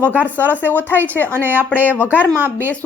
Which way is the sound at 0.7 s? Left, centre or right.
Left.